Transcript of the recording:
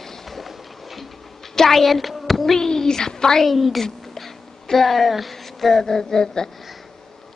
Giant, please find the.